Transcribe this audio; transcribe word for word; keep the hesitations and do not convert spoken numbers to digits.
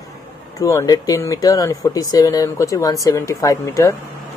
Two hundred ten metre अनि forty seven एमएमको चाहिँ one seventy five metre.